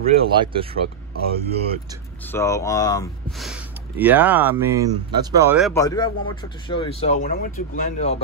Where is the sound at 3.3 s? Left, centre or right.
Centre.